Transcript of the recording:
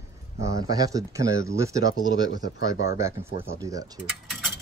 If I have to kind of lift it up a little bit with a pry bar back and forth, I'll do that too.